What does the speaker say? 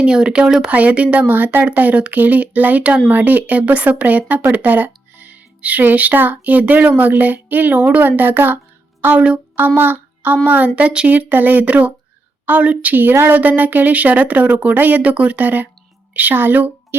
ಅವ್ರಿಗೆ ಅವಳು ಭಯದಿಂದ ಮಾತಾಡ್ತಾ ಇರೋದು ಕೇಳಿ ಲೈಟ್ ಆನ್ ಮಾಡಿ ಎಬ್ಬಿಸೋ ಪ್ರಯತ್ನ ಪಡ್ತಾರೆ. ಶ್ರೇಷ್ಠ, ಎದ್ದೇಳು ಮಗಳೇ, ಇಲ್ಲಿ ನೋಡು ಅಂದಾಗ ಅವಳು ಅಮ್ಮ ಅಮ್ಮ ಅಂತ ಚೀರ್ತಲೇ ಇದ್ರು. ಅವಳು ಚೀರಾಳೋದನ್ನ ಕೇಳಿ ಶರತ್ರವರು ಕೂಡ ಎದ್ದು ಕೂರ್ತಾರೆ. ಶಾಲು.